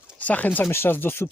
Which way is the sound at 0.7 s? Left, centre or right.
Left.